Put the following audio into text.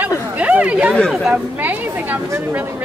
That was good. Yeah, that was amazing. I'm really, really,